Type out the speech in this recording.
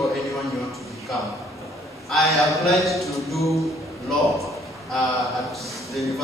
Anyone you want to become. I applied to do law at the University.